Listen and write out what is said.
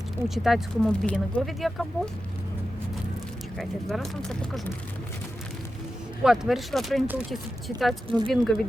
У читацькому бінго від Якабу. Чекайте, зараз вам це покажу. От, вирішила прийняти участь у читацькому бінго від